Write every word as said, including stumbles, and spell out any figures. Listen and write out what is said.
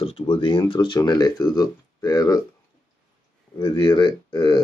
Tubo dentro c'è un elettrodo per vedere eh,